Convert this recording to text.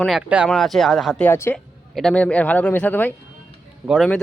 এখন একটা আমার আছে, হাতে আছে, এটা ভালো করে মেশাতে ভাই গরমে।